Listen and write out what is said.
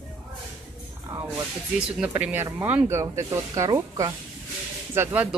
А вот здесь вот, например, манго, вот эта вот коробка за 2